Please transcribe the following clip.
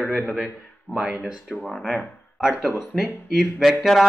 വരുന്നത്? -2 ആണ്. അടുത്ത question, if vector.